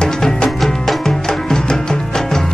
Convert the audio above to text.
(no speech)